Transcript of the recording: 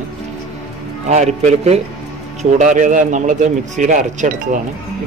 ആ അരിപ്പയിലേക്ക് ചൂടാറിയത് നമ്മളിത് മിക്സിയിൽ അരച്ചെടുത്തതാണ്.